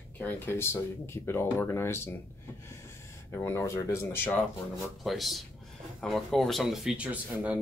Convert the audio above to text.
Carrying case so you can keep it all organized and everyone knows where it is in the shop or in the workplace. I'll go over some of the features and then